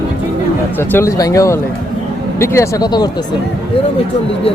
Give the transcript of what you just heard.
আচ্ছা, 40 ভাঙ্গা বলে। বিক্রি আসা কত করতেছে? এরকমই 40।